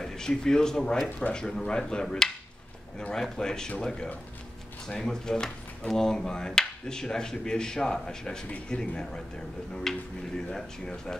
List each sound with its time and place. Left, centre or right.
0.0 s speech: centre